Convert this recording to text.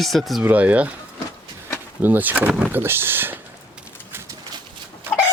Pisletiriz burayı ya. Bunu da çıkalım arkadaşlar.